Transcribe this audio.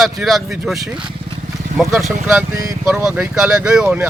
ચિરાગ બી જોશી. મકર સંક્રાંતિ પર્વ ગઈકાલે ગયો અને